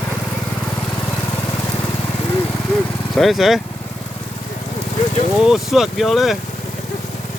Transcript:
ใส่ใส่ โอ้ สวกเดียวเลย